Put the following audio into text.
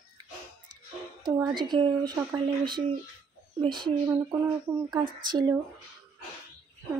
তো আজকে সকালে বেশি বেশি মানে কোনো রকম কাজ ছিল।